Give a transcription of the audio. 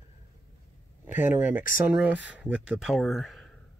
Panoramic sunroof with the power